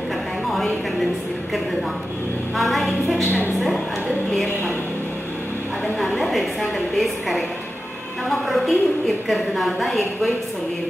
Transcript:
கட்டாயமாக oil contents இருக்கிறது தான். ஆனால் இன்ஃபெக்ஷன்ஸை அது கிளியர் பண்ணும். அதனால red sandal base correct. நம்ம ப்ரோட்டீன் இருக்கிறதுனால தான் எக் ஒயிட் சொல்லியிருக்கோம்.